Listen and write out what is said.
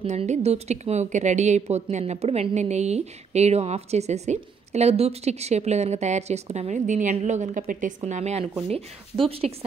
అండి. Dhoop stick ready అయిపోతుంది అన్నప్పుడు వెంటనే నెయ్యి వేయడం ఆఫ్ చేసేసి ఇలా ధూప్ స్టిక్ షేప్లో కనుక తయారు చేసుకున్నామని దీన్ని ఎండలో కనుక పెట్టేసుకున్నామే అనుకోండి, ధూప్ స్టిక్స్.